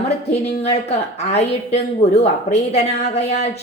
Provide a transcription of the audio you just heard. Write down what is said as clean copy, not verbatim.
സമൃദ്ധി നിങ്ങൾക്ക് ആയിട്ടും ഗുരു അപ്രീതനാകയാൽ.